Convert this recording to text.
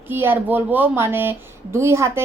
কি আর বলবো, মানে দুই হাতে।